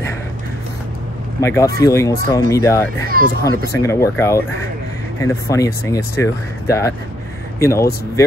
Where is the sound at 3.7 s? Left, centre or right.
Centre.